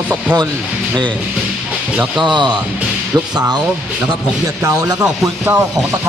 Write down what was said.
สพลนี่ แล้วก็ ลูกสาวนะครับของเฮียเกาแล้วก็ขอบคุณเจ้าของสถาน